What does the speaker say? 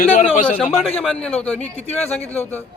100% मान्य नव्हतं. मी किती वेळा सांगितलं होतं.